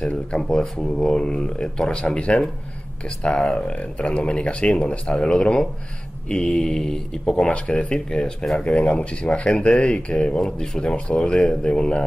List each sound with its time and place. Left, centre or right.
0.0 s speech: centre
7.4 s speech: left
10.4 s speech: centre